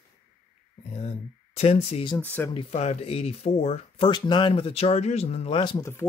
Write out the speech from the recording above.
And 10 seasons, 75 to 84. First 9 with the Chargers, and then the last one with the